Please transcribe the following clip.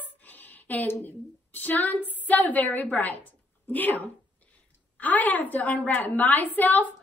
And shine so very bright. Now, I have to unwrap myself.